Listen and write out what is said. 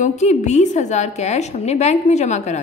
क्योंकि 20,000 कैश हमने बैंक में जमा करा।